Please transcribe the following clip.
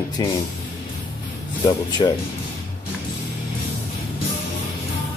Let's double check.